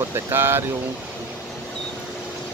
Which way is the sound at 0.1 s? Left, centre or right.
Right.